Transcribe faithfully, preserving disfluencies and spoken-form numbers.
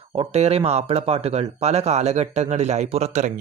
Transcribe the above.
ഒട്ടേറെ മാപ്പിളപ്പാട്ടുകൾ പല കാലഘട്ടങ്ങളിലായി പുറത്തിറങ്ങി.